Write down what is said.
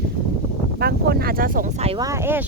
บางคนอาจจะสงสัยว่าเอ๊ะ